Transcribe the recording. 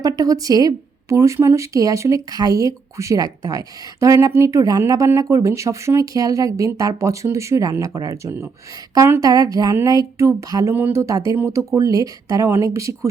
ব্যাপারটা হচ্ছে পুরুষ মানুষকে আসলে খাইয়ে খুশি রাখতে হয়। ধরেন আপনি একটু রান্না বান্না করবেন, সবসময় খেয়াল রাখবেন তার পছন্দসই রান্না করার জন্য। কারণ তারা রান্না একটু ভালো মন্দ তাদের মতো করলে তারা অনেক বেশি খুশি।